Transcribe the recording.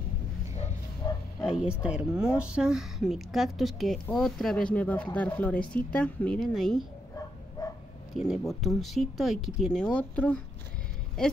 Ahí está hermosa mi cactus que otra vez me va a dar florecita. Miren ahí. Tiene botoncito, aquí tiene otro.